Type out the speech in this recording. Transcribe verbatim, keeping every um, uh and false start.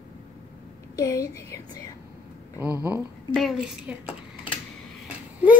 Yeah, you can see it. Mm-hmm. Barely see it. This